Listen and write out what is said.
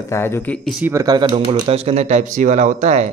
है, जो कि इसी प्रकार का डोंगल होता है, उसके अंदर टाइप सी वाला होता है।